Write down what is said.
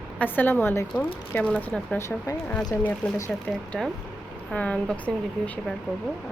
আসসালামু আলাইকুম, কেমন আছেন আপনারা সবাই? আজ আমি আপনাদের সাথে একটা unboxing review share করব।